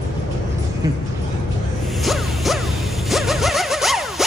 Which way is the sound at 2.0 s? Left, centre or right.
Centre.